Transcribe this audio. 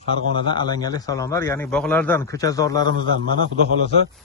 Farg'onadan alangali salomlar, ya'ni bog'lardan, ko'chatzorlarimizdan. Mana xudo xolasa.